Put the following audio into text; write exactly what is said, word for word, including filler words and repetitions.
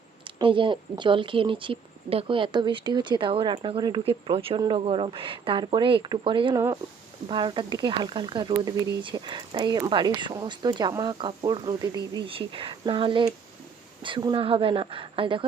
এই যে জল খেয়ে নিচ্ছি। দেখো এত বৃষ্টি হচ্ছে, তাও রান্নাঘরে ঢুকে প্রচণ্ড গরম। তারপরে একটু পরে যেন বারোটার দিকে হালকা হালকা রোদ বেরিয়েছে, তাই বাড়ির সমস্ত জামা কাপড় রোদে দিয়ে দিয়েছি, নাহলে শুকনো হবে না। আর দেখো।